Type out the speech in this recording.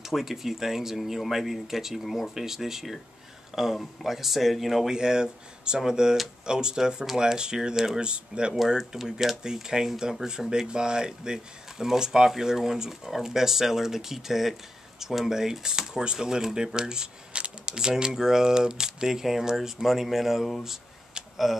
Tweak a few things and, you know, maybe even catch even more fish this year. Like I said, you know, we have some of the old stuff from last year that worked. We've got the cane thumpers from Big Bite, the most popular ones, our bestseller, the Keitech swim baits, of course the Little Dippers, Zoom Grubs, Big Hammers, Money Minnows,